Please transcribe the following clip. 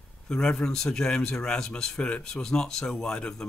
The Reverend Sir James Erasmus Phillips was not so wide of the